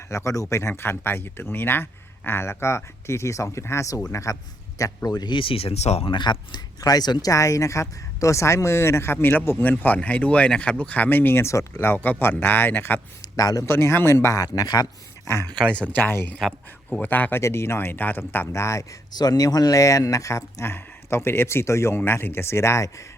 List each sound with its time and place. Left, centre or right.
0.1 s speech: left
5.0 s speech: left
6.1 s speech: left
11.4 s speech: left
13.3 s speech: left
13.7 s speech: left
14.3 s speech: left
15.2 s speech: left
15.7 s speech: centre
17.4 s speech: left
18.6 s speech: left
19.1 s speech: left